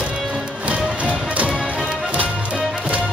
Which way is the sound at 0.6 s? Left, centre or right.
Right.